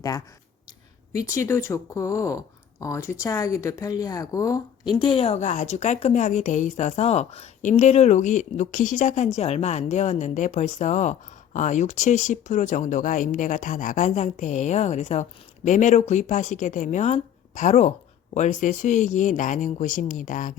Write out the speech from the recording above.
위치도 좋고 주차하기도 편리하고 인테리어가 아주 깔끔하게 돼 있어서 임대를 놓기 시작한 지 얼마 안 되었는데 벌써 60, 70% 정도가 임대가 다 나간 상태예요. 그래서 매매로 구입하시게 되면 바로 월세 수익이 나는 곳입니다.